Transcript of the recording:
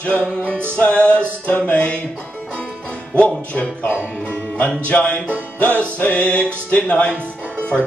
Sergeant says to me, won't you come and join the 69th for